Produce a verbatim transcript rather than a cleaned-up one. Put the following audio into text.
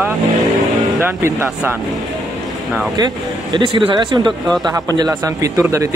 Dan pintasan. Nah, oke. Jadi segitu saja sih untuk uh, tahap penjelasan fitur dari.